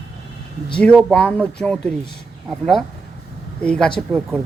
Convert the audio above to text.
05234 আপনারা এই গাছে প্রয়োগ করবেন।